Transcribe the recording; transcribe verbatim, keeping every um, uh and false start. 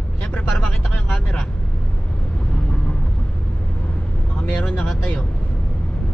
Siyempre, para makita ko yung camera. Baka meron nakatayo.